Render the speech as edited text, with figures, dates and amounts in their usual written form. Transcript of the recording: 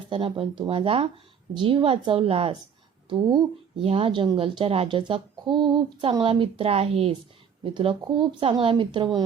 असताना पण तू माझा जीव वाचवलास. तू ह्या जंगलच्या राजाचा खूप चांगला मित्र आहेस. मी तुला खूप चांगला मित्र.